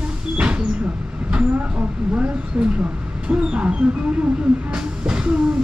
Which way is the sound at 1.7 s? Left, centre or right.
Right.